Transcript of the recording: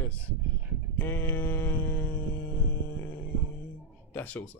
Yes. And that shows up.